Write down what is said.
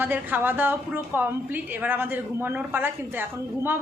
আমাদের খাওয়া দাওয়া পুরো কমপ্লিট, এবার আমাদের ঘুমানোর পালা, কিন্তু এখন ঘুমাবো।